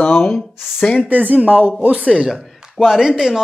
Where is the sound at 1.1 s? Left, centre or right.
Right.